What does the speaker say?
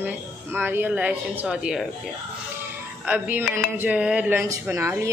Maria life in Saudi Arabia. अभी मैंने जो है लंच बना लिया।